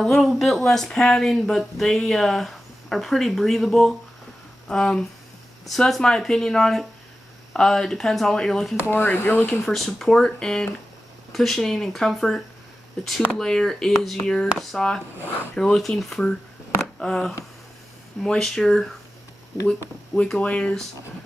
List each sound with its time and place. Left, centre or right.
0.0 s speech: centre
8.8 s speech: left
9.5 s speech: centre
20.2 s speech: centre